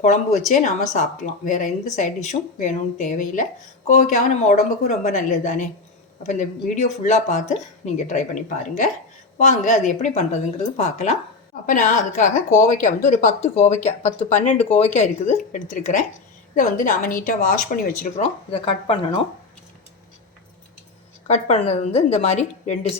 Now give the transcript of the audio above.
குழம்பு வச்சே நாம் சாப்பிடலாம். வேறு எந்த சைட் டிஷ்ஷும் வேணும்னு தேவையில்லை. கோவைக்காவும் நம்ம உடம்புக்கும் ரொம்ப நல்லது தானே. அப்போ இந்த வீடியோ ஃபுல்லாக பார்த்து நீங்கள் ட்ரை பண்ணி பாருங்கள். வாங்க அது எப்படி பண்ணுறதுங்கிறது பார்க்கலாம். அப்போ நான் அதுக்காக கோவைக்காய் வந்து ஒரு 10 கோவைக்காய், 10-12 கோவைக்காய் இருக்குது எடுத்துருக்கிறேன். இதை வந்து நாம் நீட்டாக வாஷ் பண்ணி வச்சுருக்குறோம். இதை கட் பண்ணணும். கட் பண்ணது வந்து இந்த மாதிரி ரெண்டு